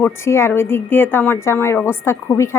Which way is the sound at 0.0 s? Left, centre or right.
Centre.